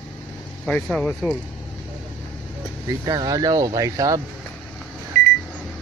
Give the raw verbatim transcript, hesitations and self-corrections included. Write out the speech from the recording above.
પૈસા વસૂલ. रिटर्न आ जाओ भाई साहब।